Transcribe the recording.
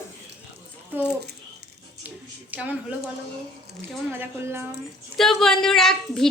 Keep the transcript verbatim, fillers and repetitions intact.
তো কেমন হলো বলো, কেমন মজা করলাম? তো বন্ধুরা।